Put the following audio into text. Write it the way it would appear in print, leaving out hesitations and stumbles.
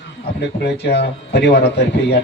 आपल्या खुळ्याच्या परिवारातर्फे या.